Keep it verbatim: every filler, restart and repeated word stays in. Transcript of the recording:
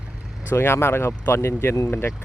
สวยงามมากเลยครับ ตอนเย็นๆบรรยากาศ